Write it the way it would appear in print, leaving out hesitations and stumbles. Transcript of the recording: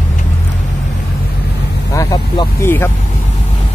มาครับ ล็อกกี้ครับ